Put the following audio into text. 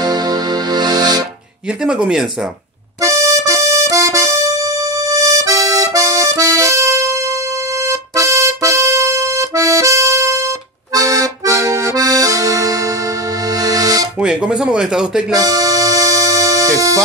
Y el tema comienza. Muy bien, comenzamos con estas dos teclas, que es Fa.